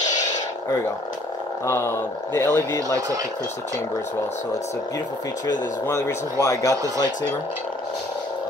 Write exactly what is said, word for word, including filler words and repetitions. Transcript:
There we go. Uh, the L E D lights up the crystal chamber as well, so it's a beautiful feature. This is one of the reasons why I got this lightsaber.